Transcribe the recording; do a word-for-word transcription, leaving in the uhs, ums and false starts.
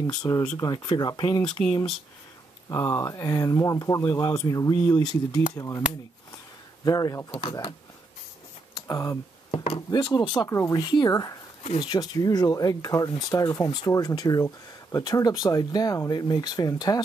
So it's going to figure out painting schemes, uh, and more importantly, allows me to really see the detail in a mini. Very helpful for that. Um, this little sucker over here is just your usual egg carton styrofoam storage material, but turned upside down, it makes fantastic.